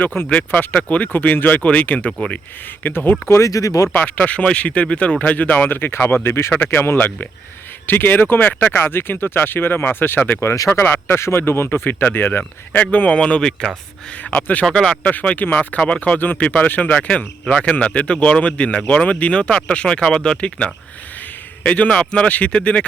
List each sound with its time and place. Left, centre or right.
0.0 s speech: left
0.3 s speech: left
3.2 s speech: left
3.9 s speech: left
11.1 s speech: left
13.1 s speech: left
14.3 s speech: left
14.6 s speech: centre
15.0 s speech: left
16.1 s speech: left
17.4 s speech: centre
17.7 s a man's voice: left